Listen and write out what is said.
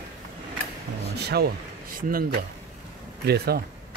샤워 씻는 거. 그래서.